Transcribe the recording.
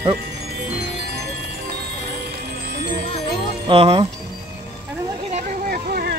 Oh. Uh-huh. I've been looking everywhere for her.